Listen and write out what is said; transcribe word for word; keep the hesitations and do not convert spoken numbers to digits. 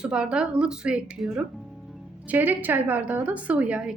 Su bardağı ılık su ekliyorum. Çeyrek çay bardağı da sıvı yağ ekliyorum.